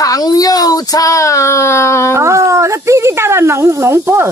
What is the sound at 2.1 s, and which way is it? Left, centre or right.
Speech, right.